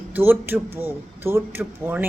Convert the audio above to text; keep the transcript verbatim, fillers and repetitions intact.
தோற்றுப்போ தோற்று போனேன்.